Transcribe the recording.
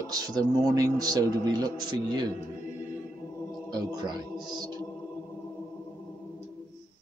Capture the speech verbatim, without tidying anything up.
Looks for the morning, so do we look for you, O Christ.